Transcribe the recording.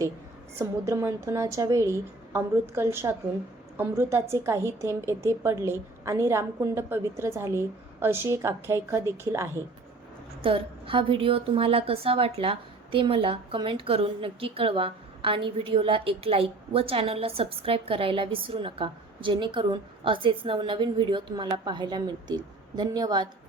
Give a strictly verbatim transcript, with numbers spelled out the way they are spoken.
समुद्रमंथनाच्या वेळी अमृत कलशातून अमृताचे काही थेंब येथे पडले आणि रामकुंड पवित्र झाले, अशी एक आख्यायिका देखील आहे. तर हा व्हिडिओ तुम्हाला कसा वाटला ते मला कमेंट करून नक्की कळवा आणि व्हिडिओला एक लाईक व चॅनलला सबस्क्राईब करायला विसरू नका, जेणेकरून असेच नवनवीन व्हिडिओ तुम्हाला पाहायला मिळतील. धन्यवाद.